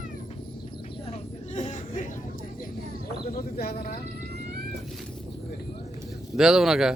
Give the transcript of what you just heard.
দেখা যাবো না কে?